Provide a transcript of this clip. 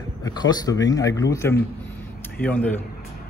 Across the wing. I glued them here on the